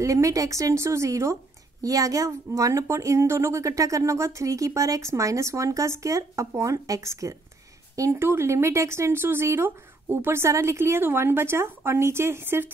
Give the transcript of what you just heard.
Limit x tends to 0, ये आ गया 1 upon, इन दोनों को इकट्ठा करना होगा, 3 की power x minus 1 का square upon x square into limit x tends to 0, ऊपर सारा लिख लिया तो 1 बचा और नीचे सिर्फ।